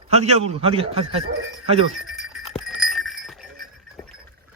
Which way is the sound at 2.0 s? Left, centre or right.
Centre.